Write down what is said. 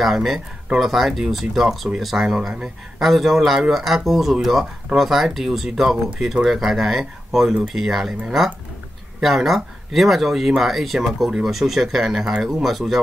ရပါမယ် $doc dog ဆိုပြီး assign လုပ်လိုက်မယ်။အဲဆိုကျွန်တော်လာပြီးတော့ echo ဆိုပြီးတော့ $doc dog ကိုအဖြေထုတ်တဲ့အခါကျရင်ဟောဒီလိုဖြေရလိမ့်မယ်နော်။ရပြီနော်။ဒီနေ့မှာကျွန်တော်ရေးမှာ HTML code တွေပေါ့ရှုပ်ရှက်ခတ်နေတဲ့ဟာတွေဥပမာဆိုကြ။